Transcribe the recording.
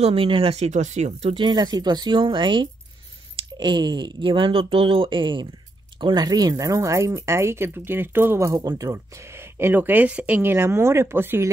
Dominas la situación. Tú tienes la situación ahí llevando todo con la rienda, ¿no? Ahí que tú tienes todo bajo control. En lo que es en el amor es posible.